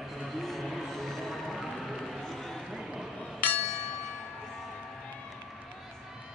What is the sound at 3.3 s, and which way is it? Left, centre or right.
Church bell, left.